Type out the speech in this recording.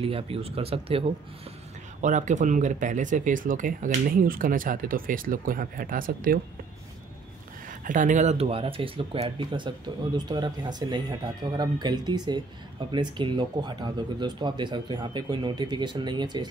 लिए आप यूज़ कर सकते हो। और आपके फ़ोन में अगर पहले से फेस लॉक है, अगर नहीं यूज़ करना चाहते तो फेस लॉक को यहाँ पे हटा सकते हो। हटाने के बाद आप दोबारा फेस लॉक को ऐड भी कर सकते हो। और दोस्तों अगर आप यहाँ से नहीं हटाते हो, अगर आप गलती से अपने स्क्रीन लॉक को हटा दोगे दोस्तों आप देख सकते हो यहाँ पे कोई नोटिफिकेशन नहीं है फेस।